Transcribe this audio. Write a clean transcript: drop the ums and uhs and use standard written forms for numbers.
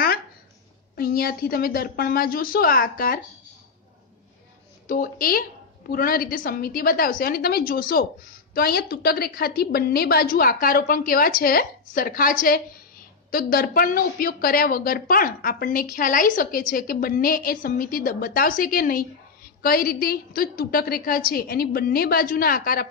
અહીંયાથી તમે દર્પણમાં જોશો આ આકાર, તો એ પૂર્ણ રીતે સમમિતિ બતાવશે. અને તમે જોશો તો અહીંયા તૂટક રેખાથી બંને બાજુ આકારો પણ કેવા છે? સરખા છે. તો દર્પણનો ઉપયોગ કર્યા વગર પણ આપણને ખ્યાલ આવી શકે છે કે બંને એ સમમિતિ બતાવશે કે નહીં. કઈ રીતે? તો તૂટક રેખા છે એની બંને બાજુના આકાર.